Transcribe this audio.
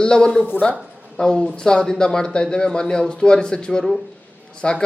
ಎಲ್ಲವನ್ನೂ ಕೂಡ ನಾವು ಉತ್ಸಾಹದಿಂದ ಮಾಡ್ತಾ ಇದ್ದೇವೆ. ಮಾನ್ಯ ಉಸ್ತುವಾರಿ ಸಚಿವರು.